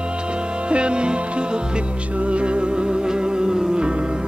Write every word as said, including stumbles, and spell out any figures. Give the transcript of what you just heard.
Into the picture.